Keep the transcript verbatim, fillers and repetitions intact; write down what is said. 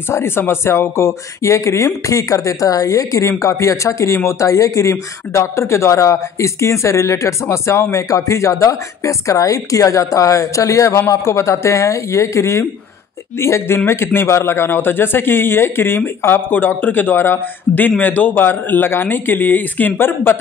सारी समस्याओं को ये क्रीम ठीक कर देता है। ये क्रीम काफ़ी अच्छा क्रीम होता है। ये क्रीम डॉक्टर के द्वारा स्किन से रिलेटेड समस्याओं में काफ़ी ज़्यादा प्रेस्क्राइब किया जाता है। चलिए अब हम आपको बताते हैं ये क्रीम एक दिन में कितनी बार लगाना होता है। जैसे कि ये क्रीम आपको डॉक्टर के द्वारा दिन में दो बार लगाने के लिए स्किन पर बता।